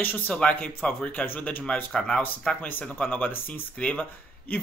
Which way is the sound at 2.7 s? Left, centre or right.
Left.